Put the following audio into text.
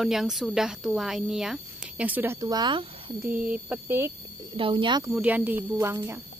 Yang sudah tua ini ya, yang sudah tua dipetik daunnya kemudian dibuang ya.